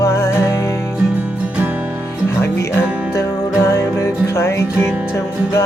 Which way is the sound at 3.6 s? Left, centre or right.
Left.